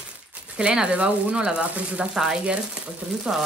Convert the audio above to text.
Perché lei ne aveva uno, l'aveva preso da Tiger, oltretutto.